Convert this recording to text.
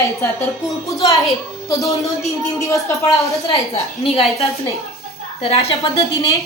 तर कुंकू जो आहे तो 2-2, 3-3 दिवस कपाळावरच राहायचा, निघायचाच नाही. तर अशा पद्धतीने.